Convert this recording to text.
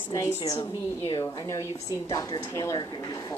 Nice to meet you. I know you've seen Dr. Taylor here before.